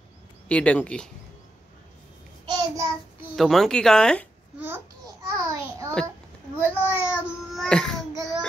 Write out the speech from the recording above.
ये डंकी। तो मंकी कहाँ है?